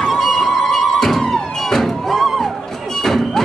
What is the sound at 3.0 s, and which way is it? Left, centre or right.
Music, centre.